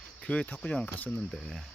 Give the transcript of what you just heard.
교회 탁구장을 갔었는데.